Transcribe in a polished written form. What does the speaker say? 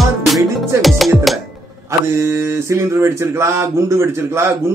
வெடிச்ச விஷயத்துல அது சிலிண்டர் வெடிச்சிருக்கலாம், குண்டு வெடிச்சிருக்கலாம், குண்டு.